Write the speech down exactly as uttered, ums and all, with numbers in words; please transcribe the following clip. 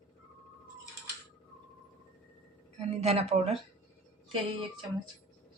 आणि धना पावडर तेही एक चमच.